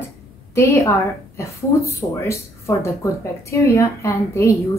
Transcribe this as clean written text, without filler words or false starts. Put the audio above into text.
They are a food source for the good bacteria and they use